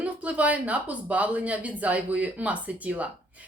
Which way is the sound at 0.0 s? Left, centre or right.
Right.